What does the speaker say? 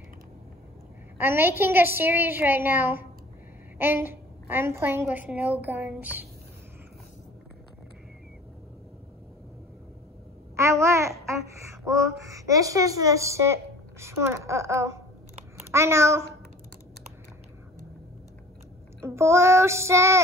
I'm making a series right now, and I'm playing with no guns. Well, this is the sixth one. Uh-oh. I know. Blue 6.